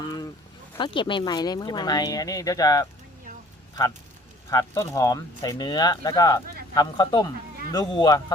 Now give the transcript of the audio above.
เขาเก็บใหม่ๆเลยเมื่อ เก็บ วาน ใหม่ๆอันนี้เดี๋ยวจะ ผัดต้นหอมใส่เนื้อ แล้วก็ทำข้าวต้มเนื้อวัว